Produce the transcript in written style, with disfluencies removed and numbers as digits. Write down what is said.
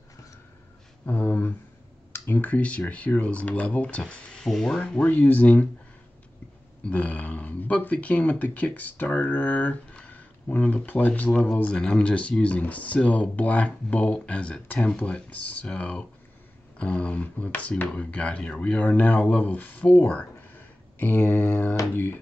Increase your hero's level to 4. We're using the book that came with the Kickstarter, one of the pledge levels, and I'm just using Syl Blackbolt as a template. So let's see what we've got here. We are now level 4, and you